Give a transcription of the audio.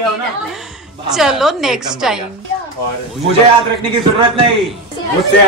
चलो next time. और मुझे याद रखने की जरूरत नहीं, मुझसे।